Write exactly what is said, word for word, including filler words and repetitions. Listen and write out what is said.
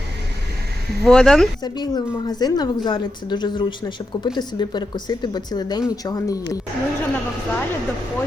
Водан. Забігли в магазин на вокзалі, це дуже зручно, щоб купити собі перекусити, бо цілий день нічого не їли. Ми вже на вокзалі, до.